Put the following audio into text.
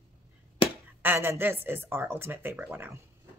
And then this is our ultimate favorite one now.